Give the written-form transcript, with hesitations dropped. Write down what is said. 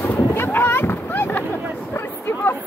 Ебать! Прости.